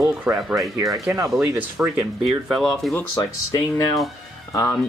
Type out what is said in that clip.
Bullcrap right here. I cannot believe his freaking beard fell off. He looks like Sting now.